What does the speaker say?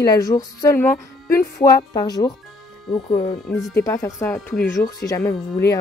À jour seulement une fois par jour. Donc n'hésitez pas à faire ça tous les jours si jamais vous voulez.